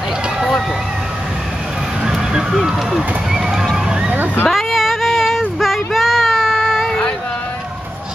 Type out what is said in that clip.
ביי ארז, ביי ביי.